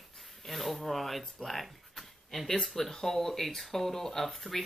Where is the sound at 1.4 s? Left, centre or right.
Centre.